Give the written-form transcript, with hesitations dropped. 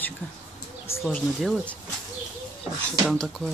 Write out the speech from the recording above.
Сложно делать. Что там такое?